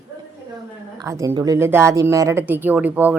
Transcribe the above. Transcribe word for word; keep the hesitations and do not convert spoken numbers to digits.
അതിന്റെ ഉള്ളിൽ ദാദിമേരുടെ അടുത്തേക്ക് ഓടിപ്പോകണം.